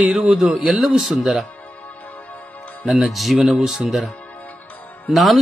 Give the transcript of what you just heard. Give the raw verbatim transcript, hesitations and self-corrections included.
ಇರುವುದು ಎಲ್ಲವೂ ಸುಂದರ. ನನ್ನ ಜೀವನವೂ ಸುಂದರ. ನಾನು.